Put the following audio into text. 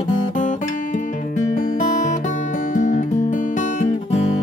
(no speech)